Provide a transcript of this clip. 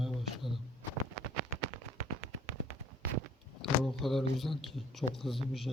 Başladı. O kadar güzel ki çok hızlı bir şekilde.